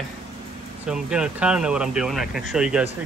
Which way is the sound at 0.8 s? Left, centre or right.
Centre.